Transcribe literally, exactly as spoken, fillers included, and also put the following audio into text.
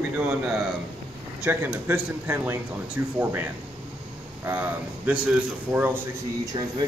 Be doing um, checking the piston pin length on the two four band. Um, this is a four L sixty E transmission.